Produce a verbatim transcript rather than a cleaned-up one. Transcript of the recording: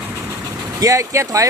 เกียร์เกียร์ถอย